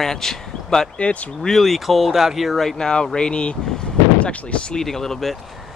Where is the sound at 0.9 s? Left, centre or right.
Left.